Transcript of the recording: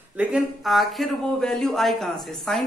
लेकिन आखिर वो वैल्यू आई कहां से? साइन।